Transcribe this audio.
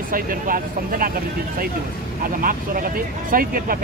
शहीदहरूको आज सम्झना गर्ने दिन शहीद दिवस। आज माघ 16 गते शहीद गेटमा।